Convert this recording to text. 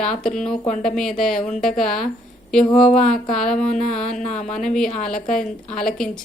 రాత్రులను కొండ మీద ఉండగా యెహోవా ఆ కాలమున నా మనవి ఆలకించి.